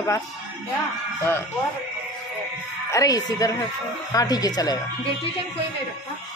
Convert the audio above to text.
पास। हाँ, अरे इसी तरह। हाँ ठीक है, चलेगा। ड्यूटी टाइम कोई नहीं रखा।